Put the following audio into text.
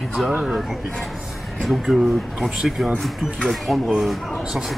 Pizza, tranquille. Donc quand tu sais qu'un tuk-tuk qui va te prendre 150